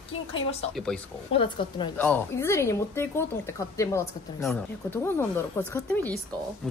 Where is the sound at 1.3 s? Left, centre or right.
Centre.